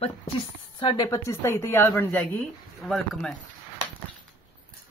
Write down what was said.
25, 25.5 तक तैयार बन जाएगी वर्क में।